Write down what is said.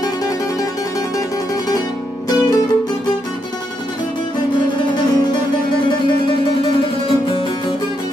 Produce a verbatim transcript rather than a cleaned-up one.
(no speech)